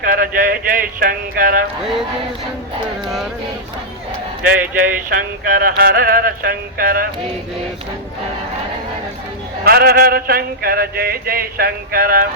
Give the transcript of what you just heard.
Jaya Jaya Sankara. Jaya Jaya Sankara Hara Hara Sankara. Jaya Jaya Sankara Hara Hara Sankara. Jaya Jaya Sankara Hara Hara Sankara Jaya Jaya Sankara.